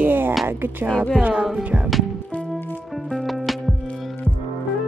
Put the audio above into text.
Yeah, good job, good job, good job.